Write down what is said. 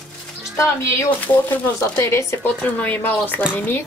Šta mi je još potrebno za taj recept? Potrebno je malo slaninice.